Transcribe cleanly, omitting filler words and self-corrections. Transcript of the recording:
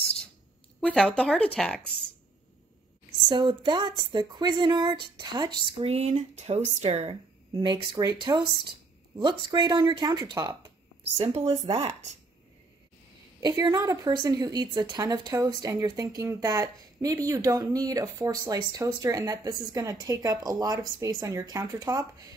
Without the heart attacks. So that's the Cuisinart touchscreen toaster. Makes great toast, looks great on your countertop. Simple as that. If you're not a person who eats a ton of toast and you're thinking that maybe you don't need a 4-slice toaster and that this is going to take up a lot of space on your countertop,